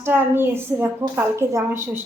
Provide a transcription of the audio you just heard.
নিয়ে এসেছে দেখো, কালকে জামাই ষষ্ঠী।